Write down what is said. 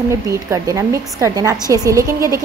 हमने बीट कर देना, मिक्स कर देना अच्छे से। लेकिन ये देखें।